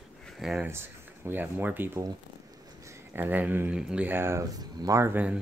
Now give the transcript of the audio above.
And we have more people. And then we have Marvin.